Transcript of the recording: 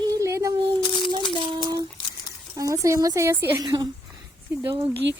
Namumula. Ang masaya-masaya si ano, si Doggy.